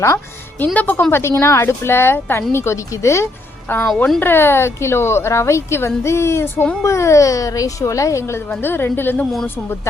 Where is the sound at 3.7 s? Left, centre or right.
Left.